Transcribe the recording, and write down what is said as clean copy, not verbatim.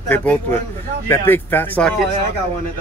They both were that big fat socket. Oh, yeah, I got one of